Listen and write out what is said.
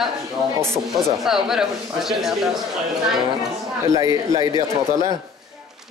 Å, såpass, ja. Så jeg har jo bare holdt meg skinny etter det. Lei diettmat, eller?